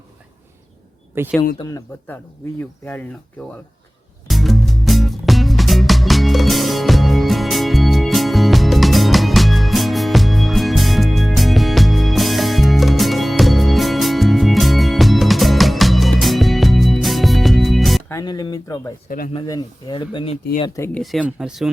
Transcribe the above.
પછી હું તમને બતાડું બીજું ભેળનો કેવો લાગે. ફાઇનલી મિત્રો ભાઈ, સરસ મજાની ભેળ બની તૈયાર થઈ ગઈ છે. મરસું.